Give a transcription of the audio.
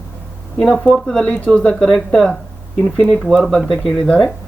ಇನ್ನು ಫೋರ್ತದಲ್ಲಿ "Choose the correct infinitive verb" ಅಂತ ಕೇಳಿದ್ದಾರೆ.